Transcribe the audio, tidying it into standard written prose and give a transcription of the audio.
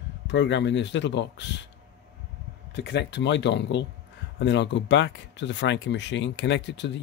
Programming this little box to connect to my dongle, and then I'll go back to the Frankenmachine, connect it to the